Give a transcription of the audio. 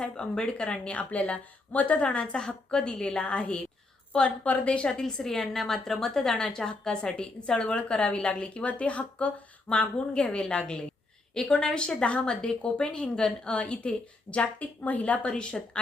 आंबेडकरांनी आपल्याला मतदानाचा हक्क दिलेला आहे. पण परदेशातील स्त्रियांना मात्र मतदानाच्या हक्कासाठी चळवळ करावी लागली किंवा ते हक्क मागून घ्यावे लागले. 1910मध्ये कोपेनहेगन इथे जागतिक महिला परिषद.